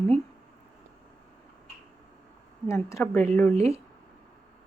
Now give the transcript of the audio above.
ನಂತರ ಬೆಳ್ಳುಳ್ಳಿ.